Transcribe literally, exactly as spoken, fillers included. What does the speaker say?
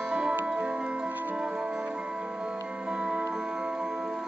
(no speech)